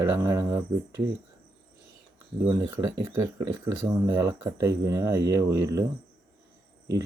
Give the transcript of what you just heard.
ఎడంగా ఎడంగా పెట్టి ఇదిగోండి ఇక్కడ ఇక్కడ ఇక్కడ ఇక్కడ చూడండి ఎలా కట్ అయిపోయినాయో అయ్యే వైర్లు.